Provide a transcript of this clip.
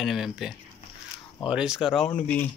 mm पे, और इसका राउंड भी।